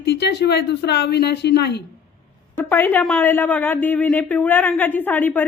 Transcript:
तिच्याशिवाय दुसरा अविनाशी नाही. तर पहिल्या माळेला बघा, देवीने पिवळ्या रंगाची साडी.